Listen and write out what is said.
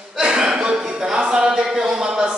तो जितना सारा देखते हो मत्स्य।